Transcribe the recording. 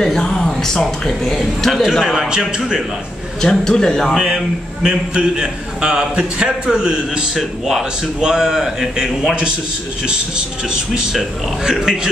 Les langues sont très belles. Toutes les langues. J'aime toutes les langues. J'aime toutes les langues. Mais peut-être le suédois. Le suédois, et moi je suis suédois. Mais je